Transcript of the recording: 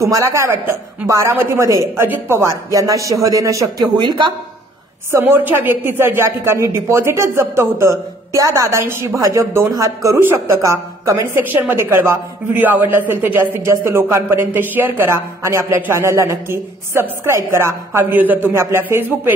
तुम्हाला काय वाटतं, बारामतीमध्ये अजित पवार यांना शह देणं शक्य होईल का? समोरच्या व्यक्तीचं ज्या ठिकाणी डिपॉझिटच जप्त होतं त्या दादांशी भाजप दोन हात करू शकतं का? कमेंट सेक्शनमध्ये कळवा. व्हिडिओ आवडला असेल तर जास्तीत जास्त लोकांपर्यंत शेअर करा आणि आपल्या चॅनलला नक्की सबस्क्राईब करा. हा व्हिडिओ जर तुम्ही आपल्या फेसबुक पेज